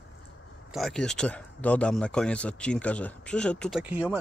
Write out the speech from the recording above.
Tak, jeszcze dodam na koniec odcinka, że przyszedł tu taki ziomek.